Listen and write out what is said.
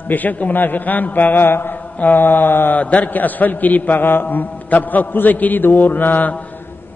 بشک منافقان پاغا درک اسفل کری، پاغا طبقه کوزه کری دورنا.